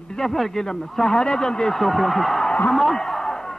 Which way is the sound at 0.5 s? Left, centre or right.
Left.